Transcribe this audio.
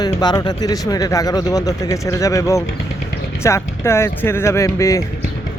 12টা 30 মিনিটে ঢাকা নদীবন্দর থেকে ছেড়ে যাবে এবং 4টায় ছেড়ে যাবে এমবি।